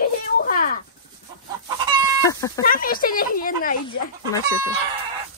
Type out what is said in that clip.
Ucha! Tam jeszcze niech jedna idzie. Macie to.